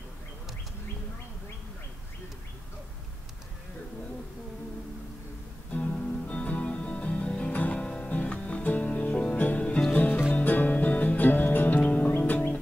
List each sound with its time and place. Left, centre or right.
5.7 s music: left